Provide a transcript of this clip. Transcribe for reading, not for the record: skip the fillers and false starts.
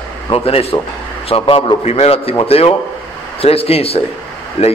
Noten esto. San Pablo, 1 Timoteo 3:15. La